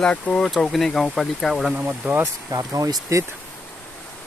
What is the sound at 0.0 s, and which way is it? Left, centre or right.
Speech, centre.